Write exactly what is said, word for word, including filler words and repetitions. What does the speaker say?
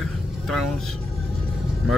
Trouwens. Maar